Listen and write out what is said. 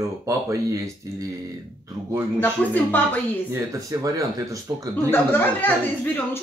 Папа есть или другой мужчина. Допустим, папа есть. Нет, это все варианты, это ж только Ну да, давай варианты изберем.